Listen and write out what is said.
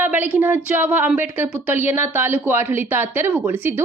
ಬೆಳಗಿನ ಜಾವ ಅಂಬೇಡ್ಕರ್ ಪುತ್ಥಳಿಯನ್ನ ತಾಲೂಕು ಆಡಳಿತ ತೆರವುಗೊಳಿಸಿದ್ದು.